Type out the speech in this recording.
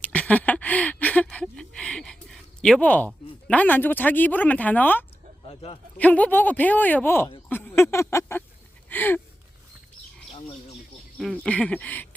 여보, 난 안 주고 자기 입으로만 다 넣어? 아, 자. 형부 보고 배워, 여보. 큰 거야. 딴 건 내가 먹고. 응.